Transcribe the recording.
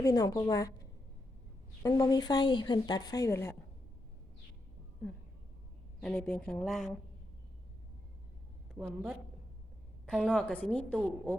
พี่น้องเพราะว่า มันบ่มีไฟเพิ่นตัดไฟไปแล้ว อันนี้เป็นข้างล่าง ท่วมเบิด ข้างนอกก็สิมีตู้อบ